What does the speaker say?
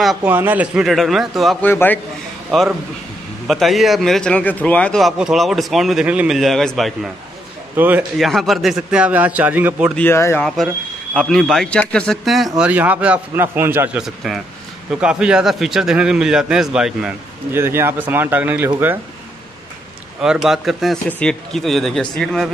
आपको आना है लक्ष्मी ट्रेडर में, तो आपको ये बाइक और बताइए आप मेरे चैनल के थ्रू आए तो आपको थोड़ा बहुत डिस्काउंट भी देखने के लिए मिल जाएगा इस बाइक में। तो यहाँ पर देख सकते हैं आप, यहाँ चार्जिंग का पोर्ट दिया है, यहाँ पर अपनी बाइक चार्ज कर सकते हैं और यहाँ पर आप अपना फ़ोन चार्ज कर सकते हैं। तो काफ़ी ज़्यादा फीचर देखने के लिए मिल जाते हैं इस बाइक में। ये देखिए यहाँ पर सामान टांगने के लिए हो गए। और बात करते हैं इसके सीट की, तो ये देखिए सीट में भी।